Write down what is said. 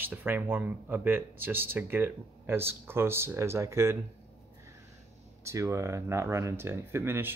The Framehorn a bit just to get it as close as I could to not run into any fitment issues.